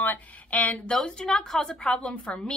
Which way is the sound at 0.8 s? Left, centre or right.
Centre.